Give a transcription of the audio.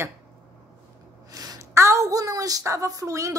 Algo não estava fluindo.